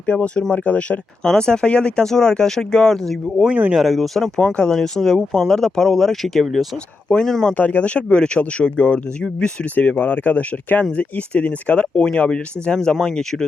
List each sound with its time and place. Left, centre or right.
0.1 s speech: left
1.2 s speech: centre
4.4 s speech: centre
7.1 s speech: centre
7.5 s speech: left
9.7 s speech: left; by 13.2 s centre